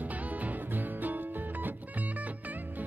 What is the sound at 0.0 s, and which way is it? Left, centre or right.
Music, right.